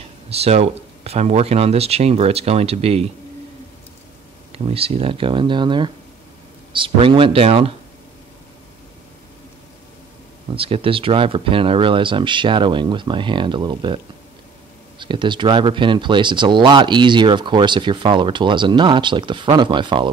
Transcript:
So if I'm working on this chamber, it's going to be, can we see that going down there? Spring went down. Let's get this driver pin, and I realize I'm shadowing with my hand a little bit. Let's get this driver pin in place. It's a lot easier, of course, if your follower tool has a notch, like the front of my follower.